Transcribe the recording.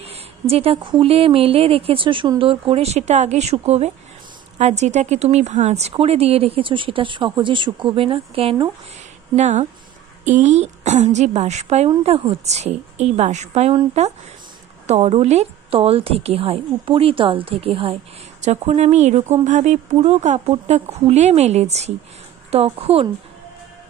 যেটা খুলে মেলে রেখেছো সুন্দর করে সেটা আগে শুকোবে, আর যেটাকে তুমি ভাঁজ করে দিয়ে রেখেছো সেটা সহজে শুকোবে না। কেন না এই যে বাষ্পায়নটা হচ্ছে, এই বাষ্পায়নটা তরলের তল থেকে হয়, উপরিতল থেকে হয়। যখন আমি এরকমভাবে পুরো কাপড়টা খুলে মেলেছি তখন